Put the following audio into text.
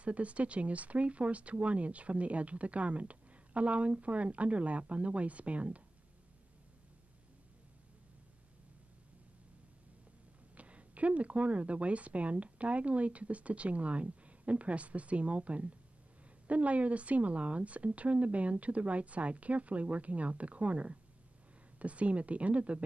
That the stitching is 3/4 to 1 inch from the edge of the garment, allowing for an underlap on the waistband. Trim the corner of the waistband diagonally to the stitching line and press the seam open. Then layer the seam allowance and turn the band to the right side, carefully working out the corner. The seam at the end of the